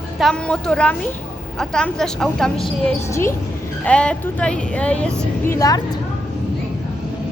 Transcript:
Tam motorami, a tam też autami się jeździ. Tutaj jest bilard.